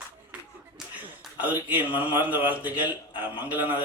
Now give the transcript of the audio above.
அவருக்கு என் மனமார்ந்த வாழ்த்துக்கள். மங்களநாதன்.